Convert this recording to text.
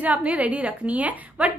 आपने रेडी रखनी है, बट।